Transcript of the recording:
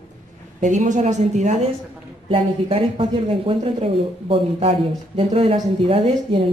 Pedimos a las entidades planificar espacios de encuentro entre voluntarios, dentro de las entidades y en el